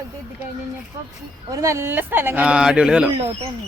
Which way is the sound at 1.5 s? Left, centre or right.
Right.